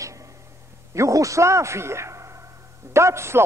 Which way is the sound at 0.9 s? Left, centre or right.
Right.